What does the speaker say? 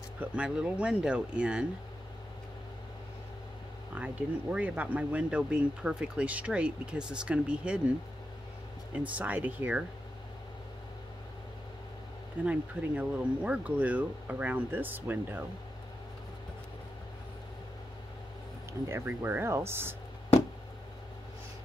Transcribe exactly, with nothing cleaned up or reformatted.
Put my little window in. I didn't worry about my window being perfectly straight because it's gonna be hidden inside of here. Then I'm putting a little more glue around this window and everywhere else.